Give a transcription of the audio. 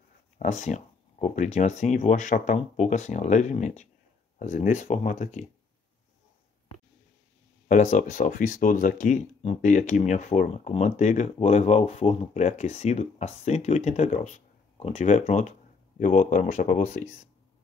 Assim, ó, compridinho assim, e vou achatar um pouco assim, ó, levemente. Fazer nesse formato aqui. Olha só, pessoal, fiz todos aqui, untei aqui minha forma com manteiga, vou levar ao forno pré-aquecido a 180 graus. Quando tiver pronto, eu volto para mostrar para vocês.